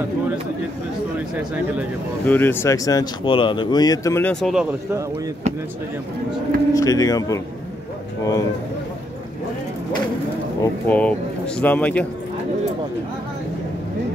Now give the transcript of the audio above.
470, 480 kiloga bor. 480 chiqib qoladi. 17 million savdo qilishdi. 17 million chiqadigan pul. Chiqadigan pul. Hop. Hop, hop. Sizdanmi aka?